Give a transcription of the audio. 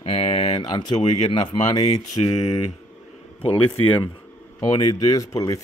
And until we get enough money to put lithium, all we need to do is put lithium.